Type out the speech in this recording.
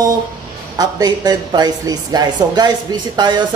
Updated price list, guys. So guys, visit tayo sa